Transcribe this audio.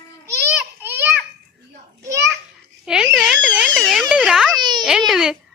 ఏంటిది ఏంటిది ఏంటిది ఏంటిదిరా ఏంటిది?